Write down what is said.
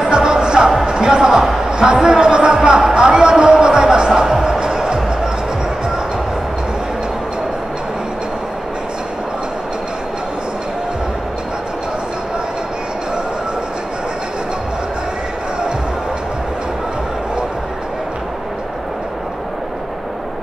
当事者皆様、多数のご参加ありがとうございました。